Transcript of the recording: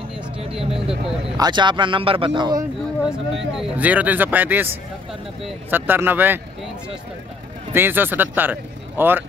अच्छा, अपना नंबर बताओ। 0335 7090 377। और।